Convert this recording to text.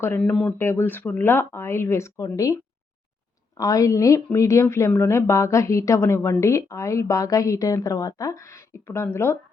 ఒక 2-3 టేబుల్ స్పూన్ల ఆయిల్ వేసుకోండి. ఆయిల్ని మీడియం ఫ్లేమ్లోనే బాగా హీట్ అవ్వనివ్వండి. ఆయిల్ బాగా హీట్ అయిన తర్వాత ఇప్పుడు అందులో